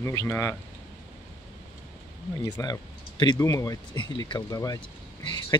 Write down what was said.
Нужно, ну, не знаю, придумывать или колдовать.